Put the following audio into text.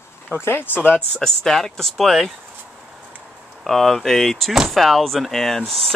Okay, so that's a static display of a 2006.